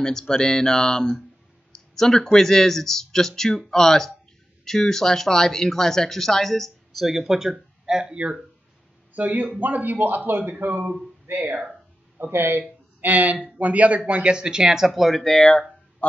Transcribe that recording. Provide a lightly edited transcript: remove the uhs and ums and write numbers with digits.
But in it's under quizzes. It's just 2/5 in-class exercises. So you'll put your one of you will upload the code there, okay? And when the other one gets the chance, upload it there.